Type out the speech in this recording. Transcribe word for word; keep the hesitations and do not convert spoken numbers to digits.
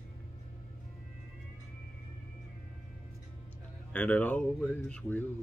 And it always will.